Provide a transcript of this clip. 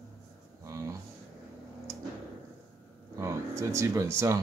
啊，这基本上。